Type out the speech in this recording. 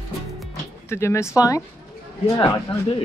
Did you miss flying? Yeah, I kind of do.